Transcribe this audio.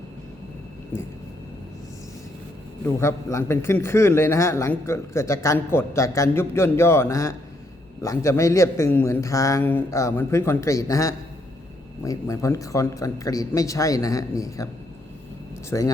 นี่ ดูครับหลังเป็นคลื่นๆเลยนะฮะหลังเกิดจากการกดจากการยุบย่นย่อนะฮะ หลังจะไม่เรียบตึงเหมือนทางเหมือนพื้นคอนกรีตนะฮะ ไม่เหมือนพื้นคอนกรีตไม่ใช่นะฮะนี่ครับ สวยงาม